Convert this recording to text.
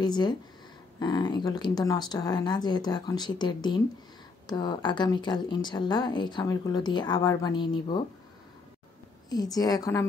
ফ্রিজে, এগুলো কিন্তু নষ্ট হয় না, যেহেতু এখন শীতের দিন। তো আগামীকাল ইনশাল্লাহ এই খামিরগুলো দিয়ে আবার বানিয়ে নিব। এই যে এখন আমি